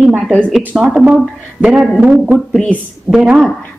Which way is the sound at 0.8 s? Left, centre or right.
Centre.